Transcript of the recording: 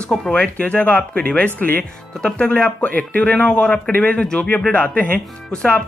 को प्रोवाइड किया जाएगा आपके डिवाइस के लिए। तो तब तक के लिए आपको एक्टिव रहना होगा और आपके डिवाइस में जो भी अपडेट आते हैं उसे आप।